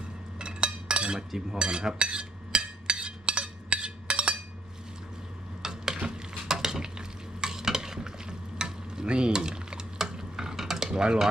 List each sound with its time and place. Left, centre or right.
0.3 s dishes: right
1.5 s speech: right
2.0 s a sound: right
5.6 s stir: centre
9.0 s dishes: right
10.6 s cutlery: centre
10.8 s a sound: right